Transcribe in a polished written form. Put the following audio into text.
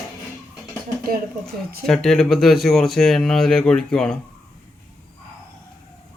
ചട്ടി അടുപ്പത്ത് വെച്ച്. ചട്ടി അടുപ്പത്ത് വെച്ച് കുറച്ച് എണ്ണ അതിലേക്ക് ഒഴിക്കുവാണ്.